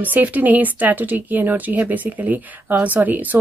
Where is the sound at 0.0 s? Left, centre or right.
Right.